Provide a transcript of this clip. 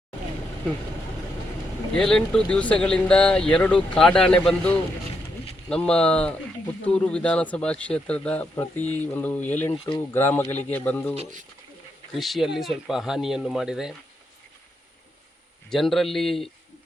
7-8 ದಿವಸಗಳಿಂದ ಎರಡು ಕಾಡಾನೆ ಬಂದು ನಮ್ಮ ಪುತ್ತೂರು ವಿಧಾನಸಭಾ ಕ್ಷೇತ್ರದ ಪ್ರತಿ ಒಂದು ಏಳೆಂಟು ಗ್ರಾಮಗಳಿಗೆ ಬಂದು ಕೃಷಿಯಲ್ಲಿ ಸ್ವಲ್ಪ ಹಾನಿಯನ್ನು ಮಾಡಿದೆ. ಜನರಲ್ಲಿ.